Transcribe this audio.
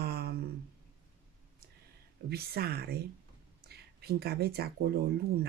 Visare, fiindcă aveți acolo luna.